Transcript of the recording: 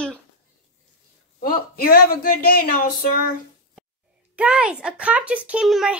Well, you have a good day now, sir. Guys, a cop just came to my